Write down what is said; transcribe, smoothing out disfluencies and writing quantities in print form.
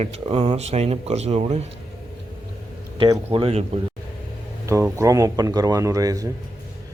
Sign up કરશું આપણે. Tab ખોલે જ પડ્યું તો ક્રોમ ઓપન કરવાનું રહે છે.